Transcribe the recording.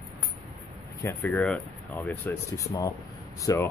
I can't figure out. Obviously it's too small. So